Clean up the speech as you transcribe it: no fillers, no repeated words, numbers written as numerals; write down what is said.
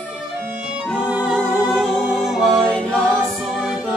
Numai neascultări.